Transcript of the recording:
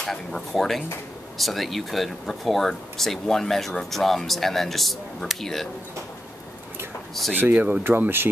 Having recording, so that you could record, say, one measure of drums and then just repeat it. So you have a drum machine.